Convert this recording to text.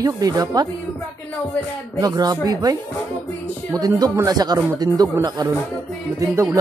Ayok di dapat. Wala, grabe bay. Mutindog mo na siya karon, mutindog mo na karon. Mutindog.